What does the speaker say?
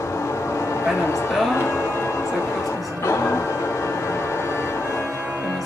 Einer muss da. Zack, muss da.